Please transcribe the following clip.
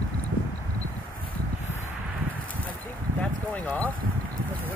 I think that's going off.